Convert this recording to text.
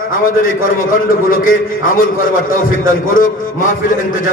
আমাদের এই কর্মকাণ্ডগুলোকে আমল করবার তৌফিক দান করুক। মাহফিল।